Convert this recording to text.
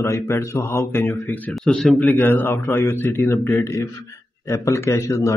iPad. So how can you fix it? So simply guys, after iOS 18 update, if Apple Cash is not